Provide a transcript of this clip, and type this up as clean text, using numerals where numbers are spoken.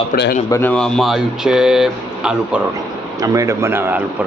આપણે એને બનાવવામાં આવ્યું છે આલુ પરોઠા. આ મેડમ બનાવે આલુ પરોઠા.